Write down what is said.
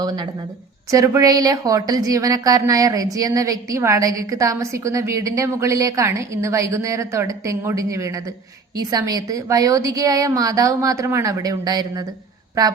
നടന്നത്. ചെറുപുഴയിലെ ഹോട്ടൽ ജീവനക്കാരനായ റെജി എന്ന വ്യക്തി വാടകയ്ക്ക് താമസിക്കുന്ന വീടിന്റെ മുകളിലേക്കാണ് ഇന്ന് വൈകുന്നേരത്തോടെ തെങ്ങൊടിഞ്ഞു വീണത്. ഈ സമയത്ത് വയോധികയായ മാതാവ് മാത്രമാണ് അവിടെ ഉണ്ടായിരുന്നത്.